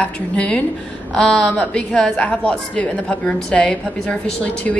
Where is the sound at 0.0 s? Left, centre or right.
Centre.